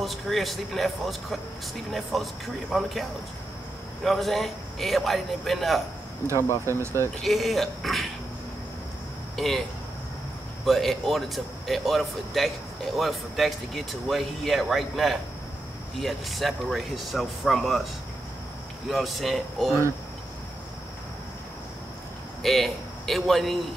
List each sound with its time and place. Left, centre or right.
0.0 s speech: centre
6.3 s speech: left
6.7 s speech: right
7.2 s speech: centre
10.6 s speech: centre
18.9 s speech: centre
22.4 s a man's voice: centre